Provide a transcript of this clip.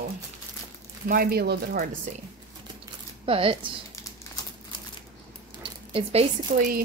Might be a little bit hard to see, but it's basically